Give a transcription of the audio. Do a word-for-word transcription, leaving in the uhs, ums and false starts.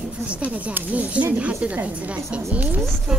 そしたらじゃあね、一緒に履くの手伝ってね。